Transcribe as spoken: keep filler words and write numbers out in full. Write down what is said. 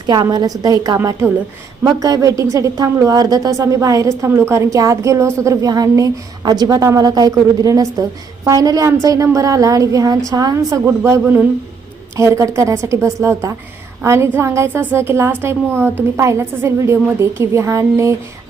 की आम्हाला सुद्धा हे काम आठवलं. मग काय, वेटिंगसाठी थांबलो. अर्धा तास आम्ही बाहेरच थांबलो, कारण की आत गेलो असतो तर विहानने अजिबात आम्हाला काही करू दिलं नसतं. फायनली आमचाही नंबर आला आणि विहान छानसा गुड बॉय बनून हेअरकट करण्यासाठी बसला होता. आणि सांगायचं असं की लास्ट टाईम तुम्ही पाहिलाच असेल व्हिडिओमध्ये की विहानने.